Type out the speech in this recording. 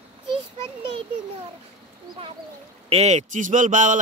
ए चिसबल बाबालाई।